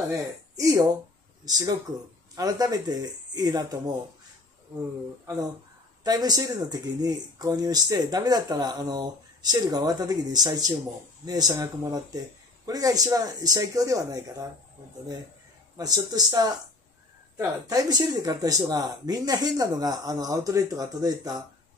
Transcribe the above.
ね、いいよ。すごく。改めていいなと思う。うん。タイムセールの時に購入して、ダメだったら、セールが終わった時に再注文、ね、差額もらって、これが一番最強ではないかな。本当ね。まあ、ちょっとした、だからタイムセールで買った人が、みんな変なのが、アウトレットが届いた。